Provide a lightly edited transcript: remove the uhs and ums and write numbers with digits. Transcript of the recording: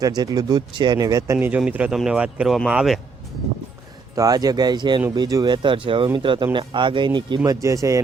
જેટલું દૂધ છે. અને વેતનની જો મિત્રો તમને વાત કરવામાં આવે તો આ જે ગાય છે એનું બીજું વેતર છે. હવે મિત્રો, તમને આ ગાયની કિંમત જે છે.